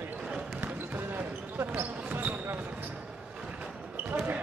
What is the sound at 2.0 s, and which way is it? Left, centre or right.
Basketball bounce, right.